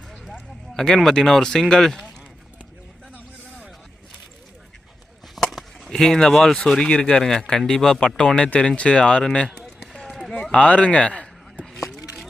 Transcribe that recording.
Again பார்த்தீங்கன்னா ஒரு single. இந்த பால் சொருகி இருக்காருங்க. கண்டிப்பாக பட்ட உடனே தெரிஞ்சு ஆறுன்னு. ஆறுங்க.